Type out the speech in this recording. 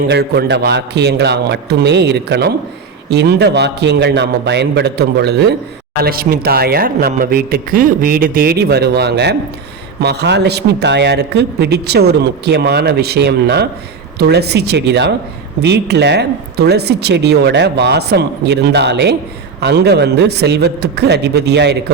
கொண்ட வாக்கியங்களாக மட்டுமே இருக்கணும். இந்த வாக்கியங்கள் நாம் பயன்படுத்தும் பொழுது மகாலட்சுமி தாயார் நம்ம வீட்டுக்கு வீடு தேடி வருவாங்க. மகாலட்சுமி தாயாருக்கு பிடிச்ச ஒரு முக்கியமான விஷயம்னா துளசி செடி தான். வீட்டில் துளசி செடியோட வாசம் இருந்தாலே அங்கே செல்வத்துக்கு அதிபதியாக இருக்க.